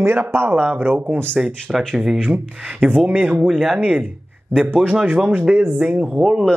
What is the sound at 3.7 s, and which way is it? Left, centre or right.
Speech, right.